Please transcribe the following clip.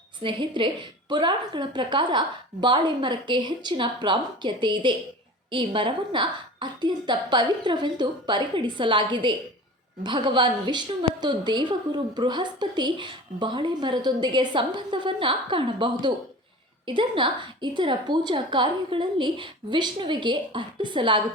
ಸ್ನೇಹಿತರೆ, ಪುರಾಣಗಳ ಪ್ರಕಾರ ಬಾಳೆ ಮರಕ್ಕೆ ಹೆಚ್ಚಿನ ಪ್ರಾಮುಖ್ಯತೆ ಇದೆ. ಈ ಮರವನ್ನು ಅತ್ಯಂತ ಪವಿತ್ರವೆಂದು ಪರಿಗಣಿಸಲಾಗಿದೆ. ಭಗವಾನ್ ವಿಷ್ಣು ಮತ್ತು ದೇವಗುರು ಬೃಹಸ್ಪತಿ ಬಾಳೆ ಮರದೊಂದಿಗೆ ಸಂಬಂಧವನ್ನು ಕಾಣಬಹುದು. ಇದನ್ನು ಇತರ ಪೂಜಾ ಕಾರ್ಯಗಳಲ್ಲಿ ವಿಷ್ಣುವಿಗೆ ಅರ್ಪಿಸಲಾಗುತ್ತದೆ.